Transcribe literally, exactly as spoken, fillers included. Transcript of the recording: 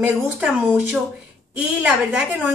Me gusta mucho y la verdad que no.